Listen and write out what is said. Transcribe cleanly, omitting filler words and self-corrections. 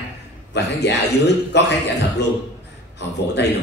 Và khán giả ở dưới có khán giả thật luôn, họ vỗ tay.